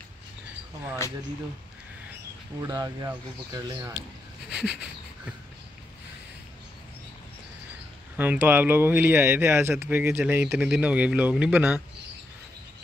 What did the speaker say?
हवा जदी तो उड़ा के आपको पकड़ ले आज। हम तो आप लोगों के लिए आए थे आज छत पे कि चले, इतने दिन हो गए व्लॉग नहीं बना।